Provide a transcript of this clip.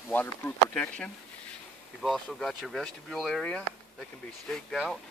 Waterproof protection. You've also got your vestibule area that can be staked out.